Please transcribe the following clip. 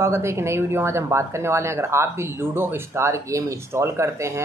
स्वागत है एक नई वीडियो में। आज हम बात करने वाले हैं, अगर आप भी ludo star game install करते हैं।